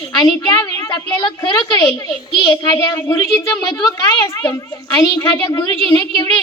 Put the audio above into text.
आणि त्यावेळेस आपल्याला खरं कळेल की एखाद्या गुरुजीचं महत्त्व काय असतं आणि एखाद्या गुरुजीने केवढे.